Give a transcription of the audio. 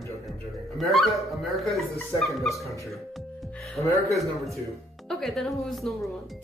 I'm joking, I'm joking. America is the second best country. America is number 2. Okay, then who's number 1?